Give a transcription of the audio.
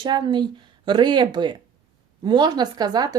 Риби. Можна сказати,